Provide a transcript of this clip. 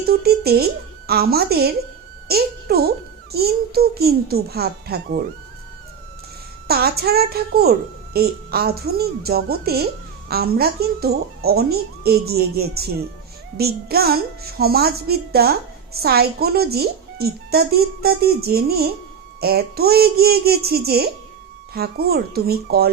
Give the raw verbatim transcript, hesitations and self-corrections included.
দুটিতেই আমাদের একটু কিন্তু কিন্তু ভাব ঠাকুর। তাছাড়া ঠাকুর, এই আধুনিক জগতে আমরা কিন্তু অনেক এগিয়ে গেছি। বিজ্ঞান, সমাজবিদ্যা, সাইকোলজি ইত্যাদি ইত্যাদি জেনে এত এগিয়ে গেছি যে ঠাকুর তুমি কল।